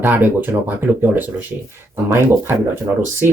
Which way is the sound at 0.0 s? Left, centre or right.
Right.